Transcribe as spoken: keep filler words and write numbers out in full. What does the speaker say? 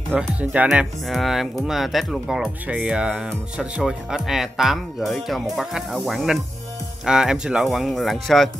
Rồi, xin chào anh em, à, em cũng test luôn con lọc xì uh, Sansui ét e tám gửi cho một bác khách ở Quảng Ninh, à, em xin lỗi, Quảng Lạng Sơn.